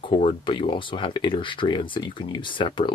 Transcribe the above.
cord, but you also have inner strands that you can use separately.